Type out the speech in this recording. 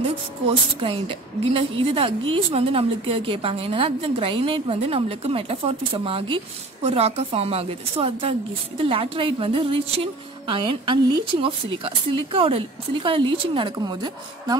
வந்து cost grind இதுதான் keys வந்து நம்மளுக்கு கேட்பாங்க. என்னன்னா அதுதான் கிரைனைட் வந்து நம்மளுக்கு மெட்டமார்பிசம் ஆகி ஒரு ராக்கை ஃபார்ம் ஆகுது. ஸோ அதுதான் கீஸ். இது லேட்டரைட் வந்து rich in iron and leaching of silica. சிலிக்கால leaching நடக்கும்போது.